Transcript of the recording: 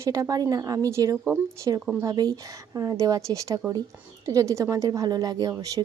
সেটা পারি না, আমি যেরকম সেরকমভাবেই দেওয়ার চেষ্টা করি। তো যদি তোমাদের ভালো লাগে অবশ্যই।